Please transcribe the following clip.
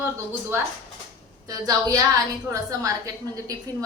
भरतो बुधवार, तर जाऊया आणि थोडंसं मार्केट म्हणजे टिफिन.